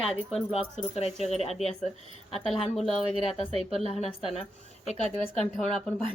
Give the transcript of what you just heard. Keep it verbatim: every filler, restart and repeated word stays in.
आधी पण ब्लॉग सुरू करायचे वगैरे आधी असं. आता लहान मुलं वगैरे, आता सई पण लहान असताना एका दिवस कंटाळून आपण.